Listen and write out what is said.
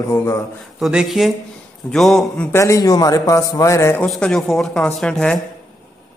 होगा। तो देखिए, जो पहली जो हमारे पास वायर है उसका जो फोर्स कांस्टेंट है।